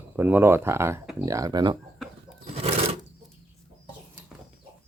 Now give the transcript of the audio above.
เพิ่นมารอท่าเพิ่นอยากแล้วเนาะ.